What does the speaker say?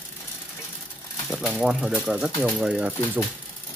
Rất là ngon và được rất nhiều người tin dùng.